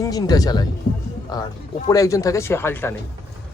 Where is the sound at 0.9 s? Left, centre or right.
Left.